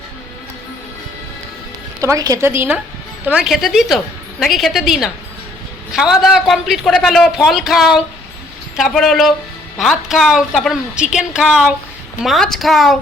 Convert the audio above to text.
তোমাকে খেতে দিই না? তোমাকে খেতে দিই তো, নাকি খেতে দিই না? খাওয়া দাওয়া কমপ্লিট করে ফেলো, ফল খাও, তারপরে হলো ভাত খাও, তারপরে চিকেন খাও, মাছ খাও।